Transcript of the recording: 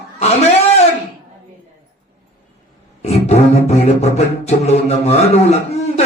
ఆమేన్. ఈ భూమి పైన ప్రపంచంలో ఉన్న మానవులందరూ.